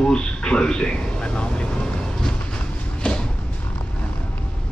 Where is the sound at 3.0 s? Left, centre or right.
Left.